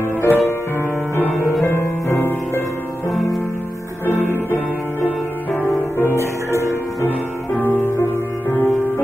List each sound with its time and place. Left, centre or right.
0.2 s music: left
1.7 s music: left
4.0 s music: left
5.9 s music: left
8.5 s music: left